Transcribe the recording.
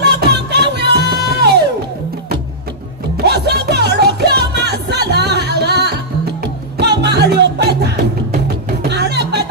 Ọlọ́gbọ́n káwé o. Òṣogbo ọ̀rọ̀ kí ọ máa sálà ara. Ọmọ àrí òpẹta. Ààrẹ pẹ̀ta.